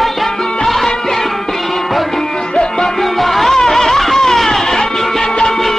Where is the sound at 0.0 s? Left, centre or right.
Centre.